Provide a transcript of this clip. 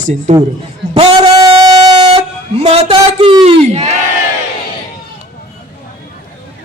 સિંદૂર. ભારત માતા કી.